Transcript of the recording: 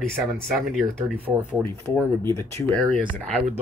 37.70 or 34.44 would be the two areas that I would look.